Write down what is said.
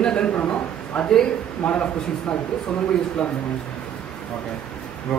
என்ன லேர்ன் பண்ணணும் அதே model of questions தான் இருக்குது. ஸோ ரொம்ப யூஸ்ஃபுல்லாக இருந்தது. ஓகே.